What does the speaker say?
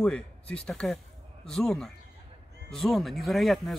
Здесь такая зона, невероятная.